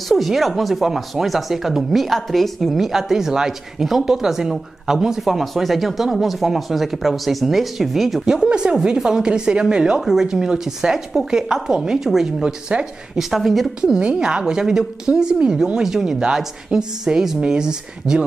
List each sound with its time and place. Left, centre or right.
0.1 s speech: centre
8.3 s a woman's voice: centre
13.2 s speech: centre
13.7 s a woman's voice: centre